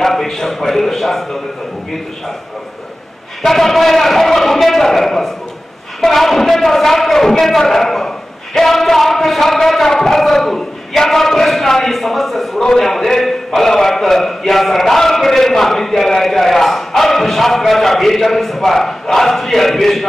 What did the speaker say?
यापेक्षा पहिलं शास्त्र त्याचं भुकेचं शास्त्र असतं. त्याचा पहिला धर्म भुकेचा धर्म असतो. मग हा भुकेचा शास्त्र, भुकेचा धर्म हे आमच्या अर्थशास्त्राच्या अभ्यासातून याचा प्रश्न आणि समस्या सोडवण्यामध्ये मला वाटतं या सरदार पटेल महाविद्यालयाच्या या अर्थशास्त्राच्या 42व्या राष्ट्रीय अधिवेशनात.